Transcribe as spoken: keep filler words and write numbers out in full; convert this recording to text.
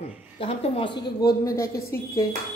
तो हम तो मौसी के गोद में रह के सीख गए।